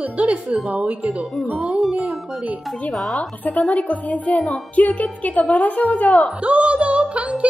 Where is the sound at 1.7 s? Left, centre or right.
Centre.